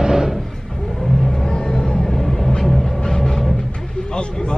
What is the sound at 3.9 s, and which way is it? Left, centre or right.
Vehicle, left.